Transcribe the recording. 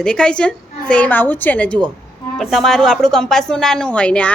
દેખાય છે? સેમ આવું જ છે ને? જુઓ, પણ તમારું આપણું કંપાસનું નાનું હોય ને.